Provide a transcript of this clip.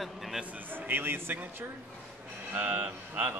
And this is Haley's signature. I don't know.